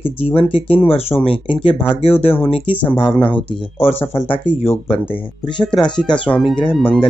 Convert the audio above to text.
कि जीवन के किन वर्षों में इनके भाग्योदय होने की संभावना होती है और सफलता के योग बनते हैं। वृश्चिक राशि का स्वामी ग्रह मंगल।